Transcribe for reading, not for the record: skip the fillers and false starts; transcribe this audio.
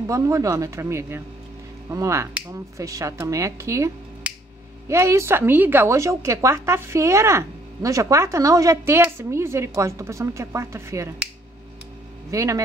No olhômetro, amiga. Vamos lá, vamos fechar também aqui. E é isso, amiga, hoje é o quê? Quarta-feira. Não, hoje é quarta? Não, hoje é terça. Misericórdia, tô pensando que é quarta-feira. Veio na minha